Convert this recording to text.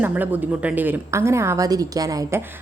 നമ്മൾ ബുദ്ധിമുട്ടേണ്ടി വരും. അങ്ങനെ ആവാതിരിക്കാനായിട്ട്.